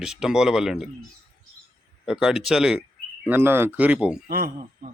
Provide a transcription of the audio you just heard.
ഇഷ്ടം പോലെ പല്ലുണ്ട്. കടിച്ചാൽ ഇങ്ങനെ കീറിപ്പോവും.